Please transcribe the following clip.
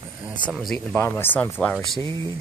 Something's eating the bottom of my sunflower seed.